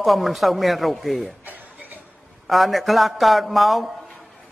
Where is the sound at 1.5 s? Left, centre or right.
Right.